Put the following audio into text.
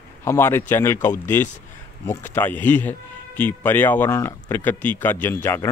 हमारे चैनल का उद्देश्य मुख्यतः यही है कि पर्यावरण प्रकृति का जन जागरण।